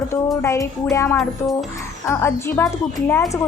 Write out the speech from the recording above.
तो डायरेक्ट उड्या मारतो. अजिबात कुठल्याच.